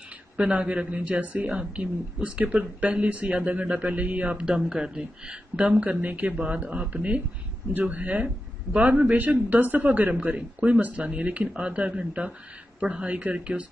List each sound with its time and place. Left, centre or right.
0.4 s speech: right
2.8 s speech: right
4.6 s speech: centre